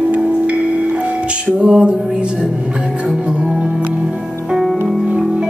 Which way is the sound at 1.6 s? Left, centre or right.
Centre.